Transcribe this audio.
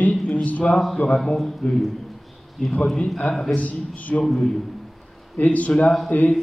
Une histoire que raconte le lieu. Il produit un récit sur le lieu. Et cela est